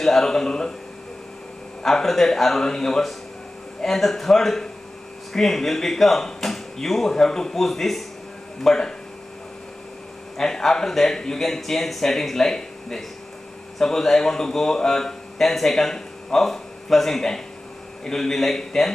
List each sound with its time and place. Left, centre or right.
0.0 s speech: centre
1.8 s a man's voice: centre
10.3 s a man's voice: centre